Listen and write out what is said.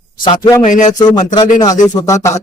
सातव्या महिन्याचं मंत्रालयीन आदेश होता.